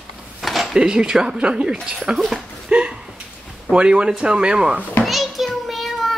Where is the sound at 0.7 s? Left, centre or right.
Centre.